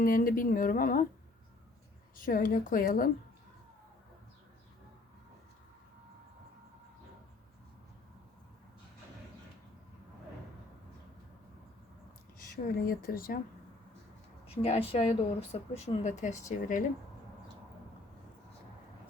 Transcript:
De bilmiyorum ama şöyle koyalım. Şöyle yatıracağım. Çünkü aşağıya doğru sapı. Şunu da ters çevirelim.